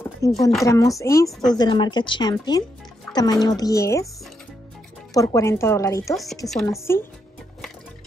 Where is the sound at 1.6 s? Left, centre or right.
Centre.